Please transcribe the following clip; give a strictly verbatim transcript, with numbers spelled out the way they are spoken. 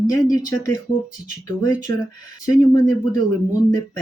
Дня, дівчата і хлопці, чи то вечора. Сьогодні в мене буде лимонне.